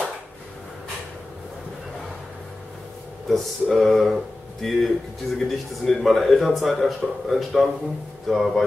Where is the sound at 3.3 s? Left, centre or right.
Centre.